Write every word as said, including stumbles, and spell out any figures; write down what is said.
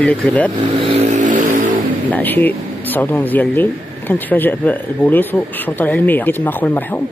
حليت الباب مع شي تسعة ونص ديال الليل، كنتفاجئ بالبوليس والشرطة العلمية. جيت مع خو المرحوم.